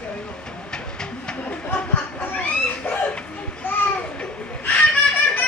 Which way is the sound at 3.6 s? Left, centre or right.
Left.